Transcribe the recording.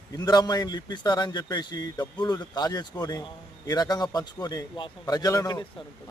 ఇందిరమ్మ ఇండ్లు ఇప్పిస్తారని చెప్పేసి డబ్బులు కాజేసుకొని ఈ రకంగా పంచుకొని ప్రజలను.